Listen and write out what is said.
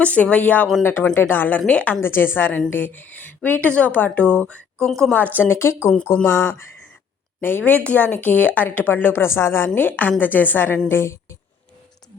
శివయ్య ఉన్నటువంటి డాలర్ని అందజేశారండి. వీటితో పాటు కుంకుమార్చనకి కుంకుమ, నైవేద్యానికి అరటిపళ్ళు ప్రసాదాన్ని అందజేశారండి.